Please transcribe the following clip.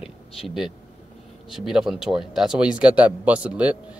She did. She beat up on Tory. That's why he's got that busted lip.